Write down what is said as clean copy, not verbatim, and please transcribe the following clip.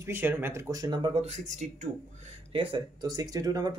20-এর ম্যাথের question number কত? 62, ঠিক আছে? তো 62 নাম্বার।